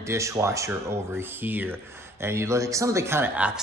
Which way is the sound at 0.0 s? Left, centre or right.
Centre.